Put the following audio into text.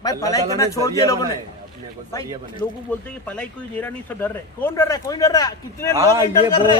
भाई पलाई करना छोड़ दिया लोगों ने। अपने को भाई लोग बोलते हैं कि पलाई कोई दे रहा नहीं, सब डर रहे। कौन डर रहा है? कोई डर रहा है? कितने लोग एंटर कर रहे हैं?